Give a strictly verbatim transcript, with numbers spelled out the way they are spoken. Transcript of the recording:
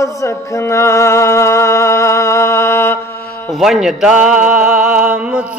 نا ون دام۔